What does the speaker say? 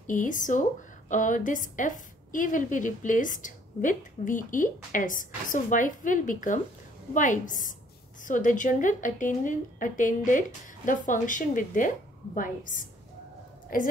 So this FE will be replaced with VES. So wife will become wives. So the general attended the function with their wives. Is